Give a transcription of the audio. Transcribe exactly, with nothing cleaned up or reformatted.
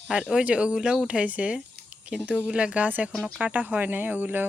আর ওই যে ওগুলো উঠাইছে, কিন্তু ওগুলা গাছ এখনো কাটা হয় নাই, ওগুলো।